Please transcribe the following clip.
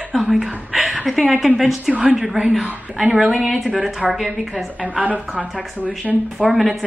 Oh my god, I think I can bench 200 right now. I really needed to go to Target because I'm out of contact solution. 4 minutes.